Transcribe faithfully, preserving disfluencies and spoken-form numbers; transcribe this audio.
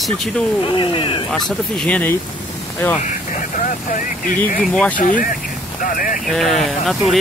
Sentido o, a Santa Efigênia aí. Aí, ó. Perigo de morte aí. É, natureza.